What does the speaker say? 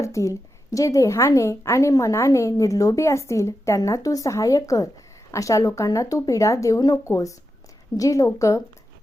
करतील, जे देहाने आणि मनाने निर्लोभी असतील त्यांना तू सहाय्य कर. अशा लोकांना तू पीडा देऊ नकोस. जी लोक.